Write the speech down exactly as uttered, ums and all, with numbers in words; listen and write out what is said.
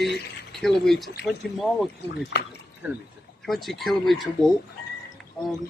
Kilometre, twenty mile or kilometre? Kilometre. twenty kilometre walk. Um,